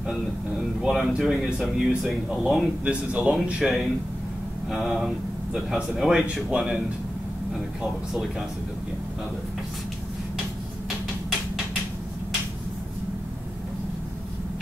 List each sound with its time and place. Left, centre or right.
0.6 s speech: centre
2.8 s speech: centre
3.6 s speech: centre